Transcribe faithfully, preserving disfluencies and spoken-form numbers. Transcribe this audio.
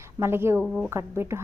ಮಲ್ಲಿಗೆ ಹೂವು ಕಟ್ಟಿಬಿಟ್ಟು.